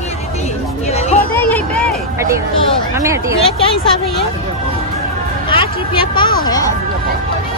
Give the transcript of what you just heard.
छोड़ दे यहीं पे। हटिए मम्मी हटिए। ये क्या हिसाब है? ये 8 रुपया पाव है।